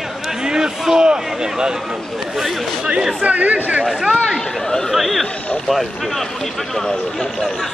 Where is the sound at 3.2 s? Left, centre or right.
Right.